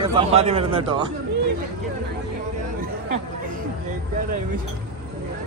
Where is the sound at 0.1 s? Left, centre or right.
Centre.